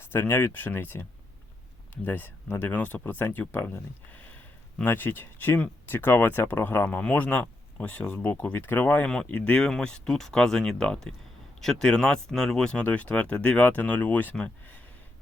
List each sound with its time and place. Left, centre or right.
0.0 s speech: left
2.0 s speech: left
9.0 s speech: centre